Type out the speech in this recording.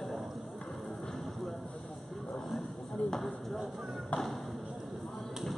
Allez.